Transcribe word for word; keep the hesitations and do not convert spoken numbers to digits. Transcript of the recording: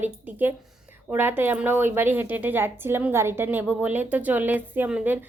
দিকে ওরা, তাই আমরা ওই বাড়ি হেঁটে হেঁটে যাচ্ছিলাম গাড়িটা নেবো বলে। তো চলে এসেছি আমাদের।